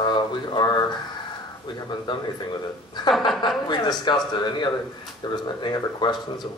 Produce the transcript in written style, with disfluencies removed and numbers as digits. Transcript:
We haven't done anything with it. We discussed it. There was any other questions of